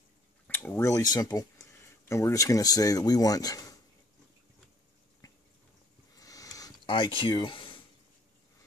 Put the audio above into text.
Really simple. And we're just going to say that we want IQ.